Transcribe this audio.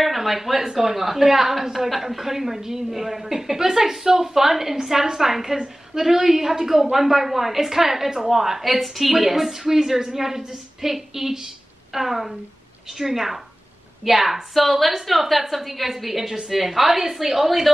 And I'm like, what is going on? Yeah, I was like, I'm cutting my jeans or whatever. But it's like so fun and satisfying because literally you have to go one by one. It's a lot. It's tedious. With tweezers, and you have to just pick each string out. Yeah, so let us know if that's something you guys would be interested in. Obviously, only those